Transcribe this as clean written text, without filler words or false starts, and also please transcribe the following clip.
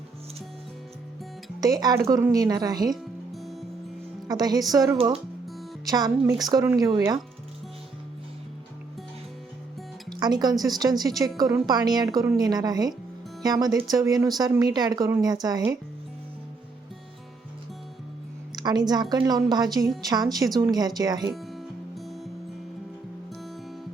ते ॲड करून घेणार आहे. आता हे सर्व छान मिक्स करून घेऊया आणि कन्सिस्टन्सी चेक करून पाणी ॲड करून घेणार आहे. ह्यामध्ये चवीनुसार मीठ ॲड करून घ्यायचं आहे आणि झाकण लावून भाजी छान शिजवून घ्यायची आहे.